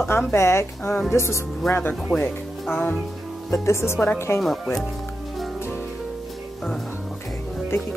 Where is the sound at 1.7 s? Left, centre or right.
Left.